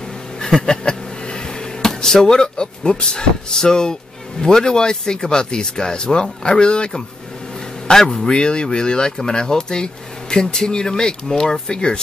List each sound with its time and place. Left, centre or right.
0.6 s a sound: left
4.4 s speech: centre
7.9 s a man's voice: centre
8.3 s speech: left